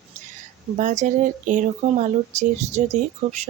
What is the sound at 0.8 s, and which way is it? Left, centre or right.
Speech, right.